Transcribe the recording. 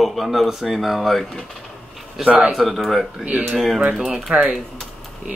I never seen nothing like it. Shout out to the director. Yeah, you feel me? Director went crazy. Yeah.